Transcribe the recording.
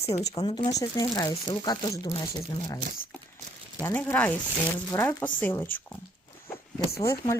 Посилочка. Вона думає, що я з нею граюся. Лука теж думає, що я з ним граюся. Я не граюся, я розбираю посилочку для своїх малюків.